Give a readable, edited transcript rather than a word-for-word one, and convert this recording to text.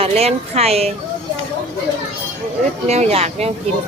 แล่นไข่ บ่อึดแนวอยากแนวกิน